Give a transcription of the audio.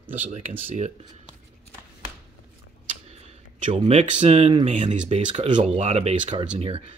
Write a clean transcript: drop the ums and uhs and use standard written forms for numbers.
Just so they can see it. Joe Mixon. Man, these base cards. There's a lot of base cards in here.